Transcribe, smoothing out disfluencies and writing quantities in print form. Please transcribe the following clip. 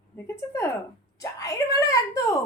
দেখেছো তো, চায়ের বেলা একদম।